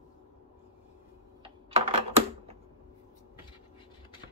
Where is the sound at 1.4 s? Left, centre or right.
Right.